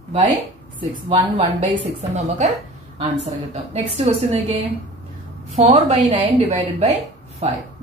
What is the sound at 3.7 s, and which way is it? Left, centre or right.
A woman's voice, right.